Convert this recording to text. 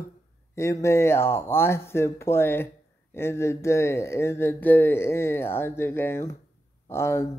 He made an awesome play in the third inning of the game.